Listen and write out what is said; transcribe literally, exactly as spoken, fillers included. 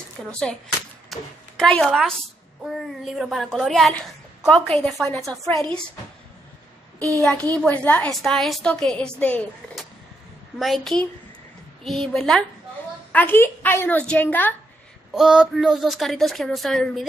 Que no sé. Crayolas, un libro para colorear. Cupcake de Five Nights at Freddy's. Y aquí pues la, está esto que es de Mikey. Y, ¿verdad? Aquí hay unos Jenga, o unos dos carritos que mostraron en un video.